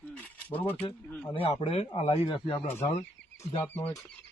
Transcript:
બરોબર છે? અને આપણે આ લાવી રહ્યા છીએ આપણે 18 જાતનો એક.